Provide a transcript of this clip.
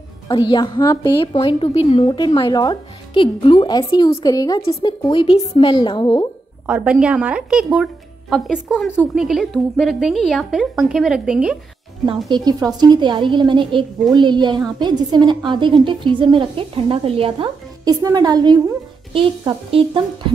और यहाँ पे point to be noted my lord कि ग्लू ऐसी यूज़ करिएगा जिसमें कोई भी स्मेल ना हो। और बन गया हमारा केक बोर्ड। अब इसको हम सूखने के लिए धूप में रख देंगे या फिर पंखे में रख देंगे। Now cake की फ्रॉस्टिंग की तैयारी के लिए मैंने एक बोल ले लिया यहाँ पे, जिसे मैंने आधे घंटे फ्रीजर में रख के ठंडा कर लिया था। इसमें मैं डाल रही हूँ 1 कप एकदम।